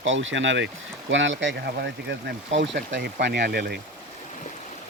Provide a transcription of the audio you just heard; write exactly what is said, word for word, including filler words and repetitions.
पाऊस येणार आहे, कोणाला काही घाबरायची गरज नाही. पाहू शकता, हे पाणी आलेलं आहे.